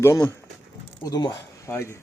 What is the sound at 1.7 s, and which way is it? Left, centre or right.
Speech, left.